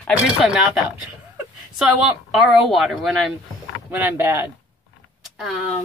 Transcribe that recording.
I rinse my mouth out. So I want RO water when I'm bad.